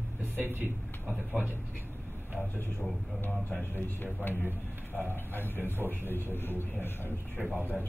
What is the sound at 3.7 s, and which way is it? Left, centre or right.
A man's voice, left.